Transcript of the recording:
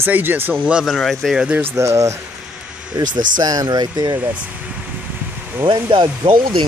Agents Loving right there. There's the sign right there. That's Linda Golding.